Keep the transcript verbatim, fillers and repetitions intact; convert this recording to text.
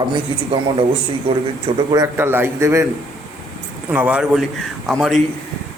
আপনি কিছু কমেন্ট অবশ্যই করবেন, ছোটো করে একটা লাইক দেবেন। আবার বলি, আমার এই।